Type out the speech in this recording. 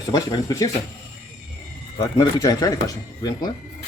Бачите, він включився. Так, ми виключаємо чайник наш, вимкнули.